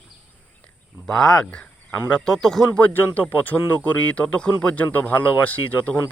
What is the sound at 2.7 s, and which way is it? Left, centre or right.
Speech, left.